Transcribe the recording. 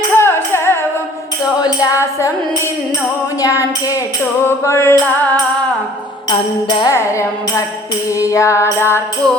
ഘോഷവും സോല്ലാസം നിന്നു ഞാൻ കേട്ടുകൊള്ളാം. അന്തരം ഭക്തിയാലാർക്കു.